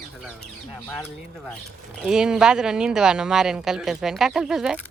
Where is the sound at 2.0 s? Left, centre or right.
Centre.